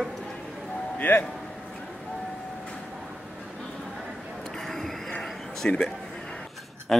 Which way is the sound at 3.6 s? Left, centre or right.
Centre.